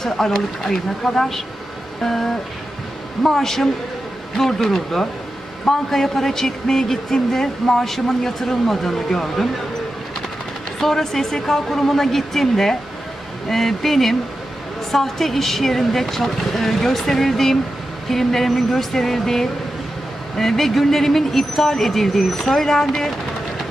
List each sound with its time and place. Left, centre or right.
0.0 s speech: centre
10.8 s speech: centre